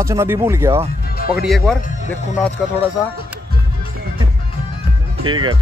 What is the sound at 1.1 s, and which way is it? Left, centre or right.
Speech, left.